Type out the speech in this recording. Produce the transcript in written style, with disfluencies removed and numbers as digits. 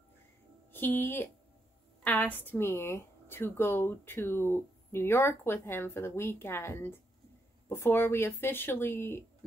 He asked me to go to New York with him for the weekend before we officially